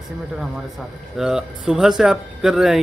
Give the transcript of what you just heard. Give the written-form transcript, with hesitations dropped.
Oximeter हमारे साथ। सुबह से आप कर रहे हैं?